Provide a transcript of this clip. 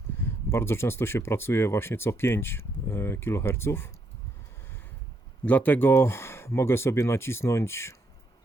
Bardzo często się pracuje właśnie co 5 kHz. Dlatego mogę sobie nacisnąć.